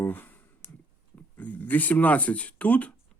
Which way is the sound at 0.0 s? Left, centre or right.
Left.